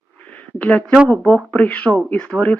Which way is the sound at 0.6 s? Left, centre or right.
Centre.